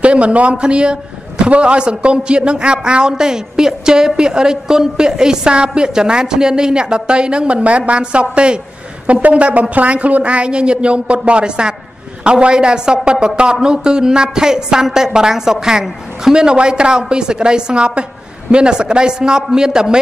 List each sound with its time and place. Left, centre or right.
0.0 s a man's voice: right